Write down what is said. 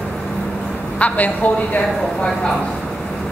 Up and hold it there for 5 counts.